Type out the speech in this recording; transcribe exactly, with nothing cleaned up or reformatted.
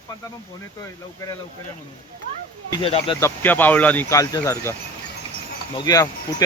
पप्पांचा पण फोन येतोय, लवकर या, लवकर या म्हणून. टी शर्ट आपल्या दबक्या पावलानी कालच्या सारखा. बघूया कुठे.